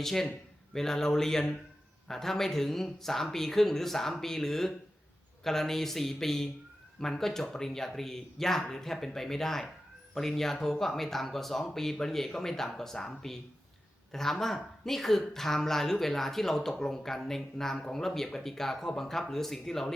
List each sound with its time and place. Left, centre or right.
0.0 s speech: centre